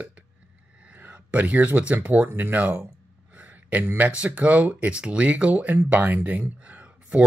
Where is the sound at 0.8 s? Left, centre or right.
Centre.